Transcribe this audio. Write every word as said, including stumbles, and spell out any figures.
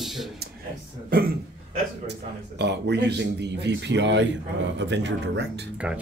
That's a great sonic system. Uh, we're using the V P I uh, Avenger Direct. Gotcha.